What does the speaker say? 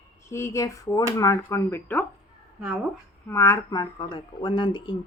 ಹೀಗೆ ಫೋಲ್ಡ್ ಮಾಡ್ಕೊಂಡ್ಬಿಟ್ಟು ನಾವು ಮಾರ್ಕ್ ಮಾಡ್ಕೋಬೇಕು ಒಂದೊಂದು ಇಂಚ್.